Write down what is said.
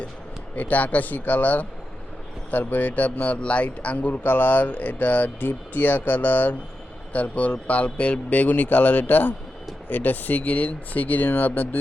এটা আকাশি কালার, তারপর এটা আপনার লাইট আঙ্গুর কালার, এটা ডিপ টিয়া কালার, তারপর পাল্পের বেগুনি কালার, এটা sea green, C গ্রিনও আপনার দুই।